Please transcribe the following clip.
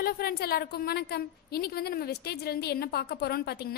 Hello friends, எல்லாருக்கும் வணக்கம். இன்றைக்கி வந்து நம்ம வெஸ்டேஜ்லேருந்து என்ன பார்க்க போகிறோம்னு பார்த்தீங்கன்னா,